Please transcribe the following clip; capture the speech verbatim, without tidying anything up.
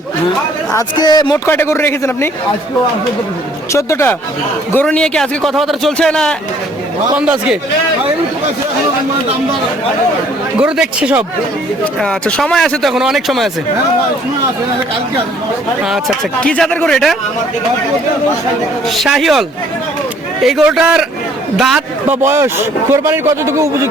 আজকে মোট কয়টা গরু রেখেছেন আপনি? চোদ্দটা গরু নিয়ে কি আজকে কথাবার্তা চলছে না বন্ধ আজকে? গরু দেখছে সব। আচ্ছা, সময় আছে তো এখন, অনেক সময় আছে। আচ্ছা আচ্ছা, কি জাতের গরু এটা? শাহিওয়াল। এই গরুটার দাঁত বা বয়স কোরবানির কতটুকু উপযুক্ত?